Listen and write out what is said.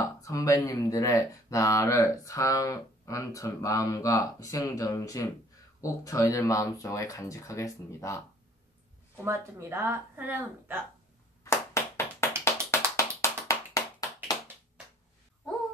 선배님들의 나라를 사랑한 마음과 희생정신 꼭 저희들 마음속에 간직하겠습니다. 고맙습니다. 사랑합니다.